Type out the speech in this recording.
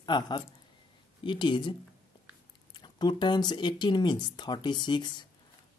R, it is 2 times 18 means 36.